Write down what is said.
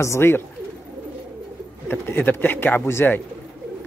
صغير. انت إذا بتحكي على بوزاي.